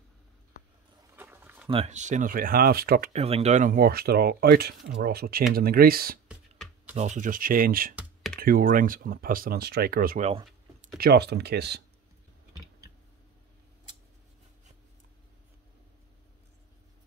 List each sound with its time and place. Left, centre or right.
1.1 s a sound: centre
1.7 s speech: right
7.9 s computer keyboard: centre
8.4 s speech: right
11.0 s speech: right